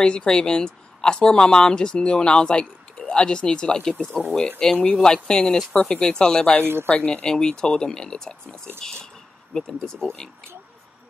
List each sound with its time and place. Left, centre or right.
0.0 s speech: centre
4.2 s speech: right
4.6 s speech: centre
6.6 s speech: right
6.9 s speech: left